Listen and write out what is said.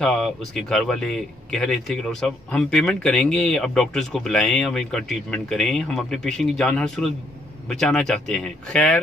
था, उसके घर वाले कह रहे थे कि डॉक्टर साहब हम पेमेंट करेंगे, अब डॉक्टर्स को बुलाएं, अब इनका ट्रीटमेंट करें, हम अपने पेशेंट की जान हर सूरत बचाना चाहते हैं। खैर।